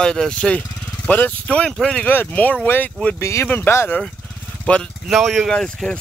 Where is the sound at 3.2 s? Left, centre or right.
Left.